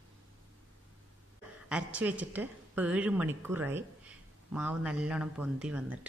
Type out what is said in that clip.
അരച്ച് വെച്ചിട്ട് ഇപ്പോൾ 7 മണിക്കൂറായി. മാവ് നല്ലോണം പൊന്തി വന്നിട്ട്.